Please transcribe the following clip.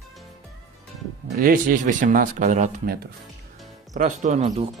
Здесь есть 18 квадратных метров. Просторно,